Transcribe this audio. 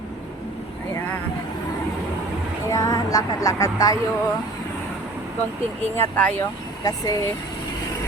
Ayan. Ayan, lakad-lakad tayo. Konting ingat tayo kasi.